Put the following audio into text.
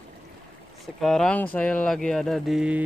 Sekarang saya lagi ada di